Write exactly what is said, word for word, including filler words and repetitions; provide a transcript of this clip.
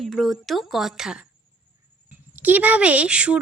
ব্রত কথা। কিভাবে শুরু?